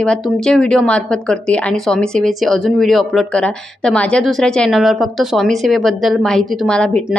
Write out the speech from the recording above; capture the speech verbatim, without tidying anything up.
तुमच्या व्हिडिओमार्फत करते आणि स्वामी सेवेचे अजून व्हिडिओ अपलोड करा. तर माझ्या दुसऱ्या चॅनलवर फक्त स्वामी सेवेबद्दल माहिती तुम्हाला भेटणार.